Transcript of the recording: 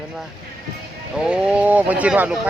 พิ่นว่า โอ้ เพิ่นคิดฮอดลูกไผ